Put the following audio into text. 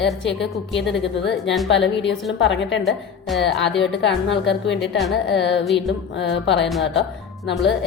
ഇറച്ചിയൊക്കെ കുക്ക് ചെയ്തെടുക്കുന്നത്. ഞാൻ പല വീഡിയോസിലും പറഞ്ഞിട്ടുണ്ട്. ആദ്യമായിട്ട് കാണുന്ന ആൾക്കാർക്ക് വേണ്ടിയിട്ടാണ് വീണ്ടും പറയുന്നത് കേട്ടോ. നമ്മൾ